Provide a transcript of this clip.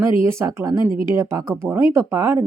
Reuse ஆக்கலாம் தான் இந்த வீடியோவில் பார்க்க போகிறோம். இப்போ பாருங்கள்.